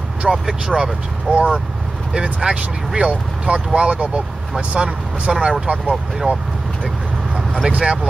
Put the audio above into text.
Draw a picture of it, or if it's actually real. Talked a while ago about my son and I were talking about, you know, an example.